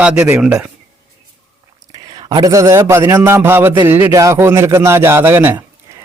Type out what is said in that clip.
സാധ്യതയുണ്ട്. അടുത്തത് 11-ാം ഭാവത്തിൽ രാഹു നിൽക്കുന്ന ജാതകന്